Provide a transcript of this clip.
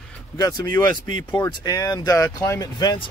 We've got some USB ports and climate vents.